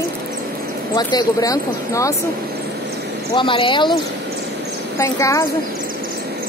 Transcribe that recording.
O Atego branco nosso, o amarelo tá em casa.